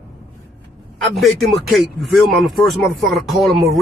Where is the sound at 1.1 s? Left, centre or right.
Centre.